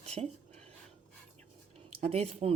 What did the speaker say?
அதே ஸ்பூன்.